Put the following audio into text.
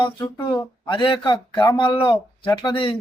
చుట్టూ అనేక గ్రామాల్లో చెట్లని.